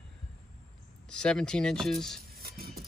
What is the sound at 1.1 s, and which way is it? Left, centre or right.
Speech, centre.